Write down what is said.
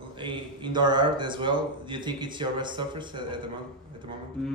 Indoor hard as well. Do you think it's your best surface at the moment?